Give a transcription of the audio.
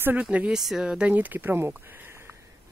Абсолютно весь до нитки промок.